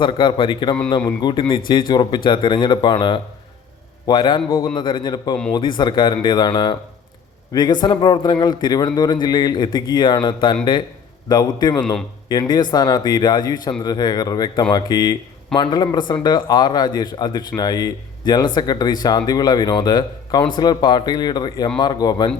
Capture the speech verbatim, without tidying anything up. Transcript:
സർക്കാർ ഭരിക്കണമെന്ന് മുൻകൂട്ടി നിശ്ചയിച്ചുറപ്പിച്ച തിരഞ്ഞെടുപ്പാണ്. വരാൻ പോകുന്ന തെരഞ്ഞെടുപ്പ് മോദി സർക്കാരിന്റേതാണ്. വികസന പ്രവർത്തനങ്ങൾ തിരുവനന്തപുരം ജില്ലയിൽ എത്തിക്കുകയാണ് തന്റെ ദൗത്യമെന്നും N D A സ്ഥാനാർത്ഥി രാജീവ് ചന്ദ്രശേഖർ വ്യക്തമാക്കി. മണ്ഡലം പ്രസിഡന്റ് ആർ രാജേഷ് അധ്യക്ഷനായി. General secretary Shanthivila Vinod, councillor party leader M R Gopan.